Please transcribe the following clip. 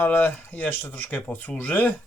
Ale jeszcze troszkę posłuży.